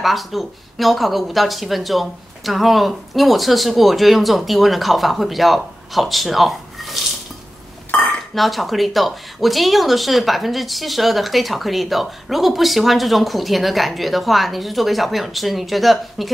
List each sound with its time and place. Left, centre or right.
0.0 s speech: centre
8.4 s speech: centre